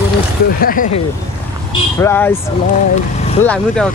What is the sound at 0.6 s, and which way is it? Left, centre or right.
Speech, left.